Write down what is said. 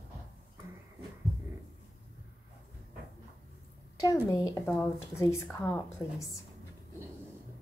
Tell me about this car, please.